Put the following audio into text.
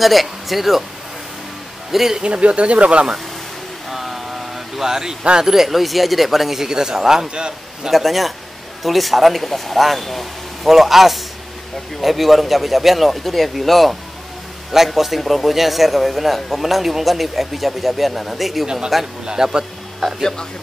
Nggak, Dek, sini dulu. Jadi nginep di hotelnya berapa lama? 2 hari. Nah, itu Dek, lo isi aja Dek, pada ngisi kita salam. Ini katanya tulis saran di kertas saran. Follow us. FB Warung Cabe-Cabean lo, itu di FB lo. Like posting promonya, share ke FB. Nah, pemenang diumumkan di FB Cabe-Cabean. Nah, nanti diumumkan dapat. Tiap akhir.